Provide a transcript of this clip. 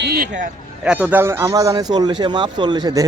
এত দাম আমরা জানি 40-এ মাপ, 40-এ।